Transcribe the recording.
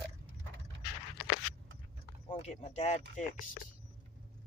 I want to get my dad fixed.